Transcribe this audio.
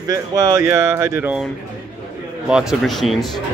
Well, yeah, I did own lots of machines.